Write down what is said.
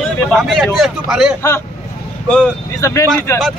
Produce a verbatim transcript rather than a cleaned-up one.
আমি একটু একটু পারে। हाँ। This is the main reason.